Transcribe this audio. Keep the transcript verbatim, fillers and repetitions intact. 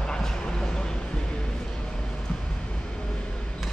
打球痛。